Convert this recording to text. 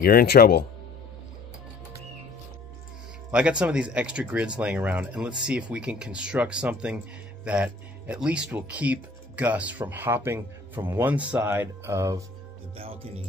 You're in trouble. Well, I got some of these extra grids laying around, and let's see if we can construct something that at least will keep Gus from hopping from one side of the balcony.